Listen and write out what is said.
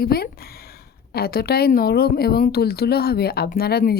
দেখবেন এতটাই নরম এবং তুলতুলে হবে, আপনারা।